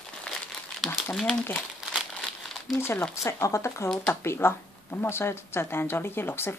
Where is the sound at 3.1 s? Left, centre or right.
Left.